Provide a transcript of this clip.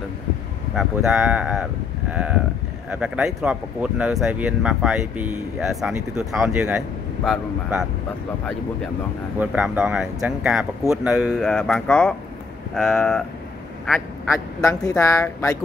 បាទព្រោះថាភក្តីធ្លាប់ប្រកួតនៅសៃវៀនម៉ាហ្វៃពីស្ថានីយទូទួលថោនយើងហើយ។ បាទបាទបាទធ្លាប់ហើយ4 5ដងដែរ 4 5ដងហើយ។ អញ្ចឹងការប្រកួតនៅបាងកកអាចដឹងទីថាដៃគូ